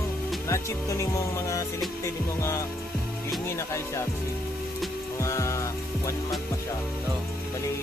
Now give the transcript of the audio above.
Na-achieve to nimong mga selected nimo nga lingi na kay siya mga 1 month pa siya. Oh. Bali.